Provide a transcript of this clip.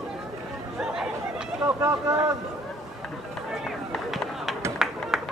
Go Falcons!